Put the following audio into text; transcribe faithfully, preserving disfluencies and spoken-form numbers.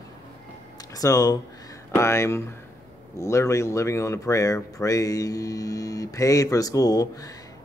So I'm literally living on a prayer, pray, paid for school.